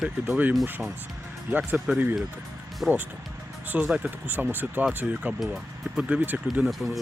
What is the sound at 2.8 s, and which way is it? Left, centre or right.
Speech, centre.